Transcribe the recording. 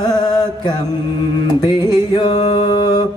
Kam deyo.